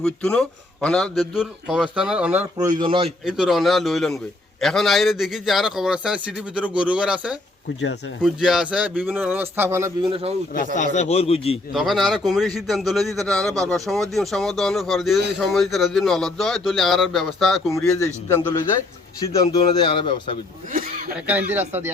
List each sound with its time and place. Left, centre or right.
0.0 s a man's voice: centre
3.2 s a man's voice: centre; by 10.3 s right
10.8 s a man's voice: left
11.7 s a man's voice: centre
19.2 s speech: centre
20.7 s a sound: right
21.2 s a man's voice: centre